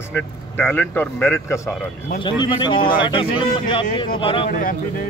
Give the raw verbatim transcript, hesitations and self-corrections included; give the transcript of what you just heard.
ने टैलेंट और मेरिट का सहारा लिया। चन्नी बनेंगे साडा सी एम पंजाब के दोबारा।